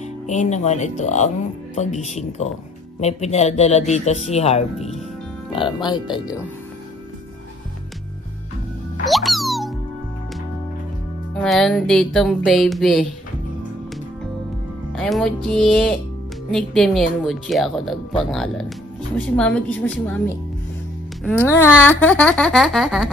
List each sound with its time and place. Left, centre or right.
0.0 s speech: left
9.0 s music: centre
11.4 s speech: centre
14.9 s speech: centre